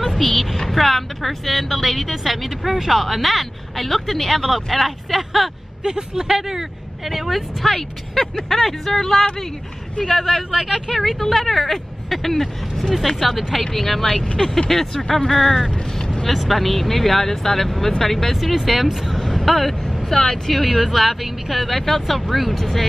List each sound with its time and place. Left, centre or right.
0.1 s a woman's voice: centre
5.9 s a man's voice: right
6.2 s speech: centre
7.1 s a woman's voice: centre
10.0 s speech: centre
10.5 s a man's voice: right
10.9 s a woman's voice: centre
13.7 s speech: centre
16.3 s speech: centre
18.3 s speech: centre
19.1 s speech: centre
20.6 s a woman's voice: centre